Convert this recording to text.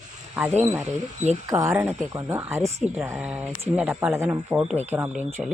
அதே மாதிரி எக்காரணத்தை கொண்டும் அரிசி சின்ன டப்பாவில் தான் நம்ம போட்டு வைக்கிறோம் அப்படின்னு சொல்லி.